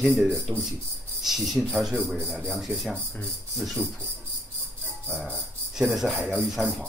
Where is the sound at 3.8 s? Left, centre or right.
Right.